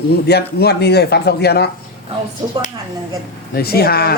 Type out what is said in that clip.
เดือนงวดนี้เลยฝันสองเทียเนาะ เอาซุปอาหารนั่นก็ ใน4 5